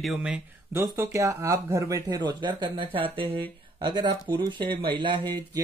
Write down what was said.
Video में। दोस्तों, क्या आप घर बैठे रोजगार करना चाहते हैं? अगर आप पुरुष है, महिला है,